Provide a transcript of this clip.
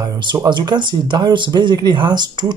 So as you can see, diodes basically has two